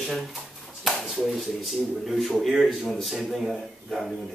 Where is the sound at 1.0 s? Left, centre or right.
Centre.